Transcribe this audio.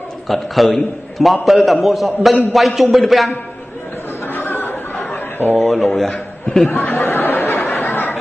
គាត់ឃើញថ្មពិលតែមួយសោះដេញវាយជុំវិញទំពាំងអូលយ។